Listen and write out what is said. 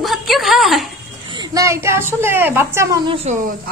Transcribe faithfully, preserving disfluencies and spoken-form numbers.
ভাত কেউ খায়? না, এটা আসলে বাচ্চা মানুষ ও।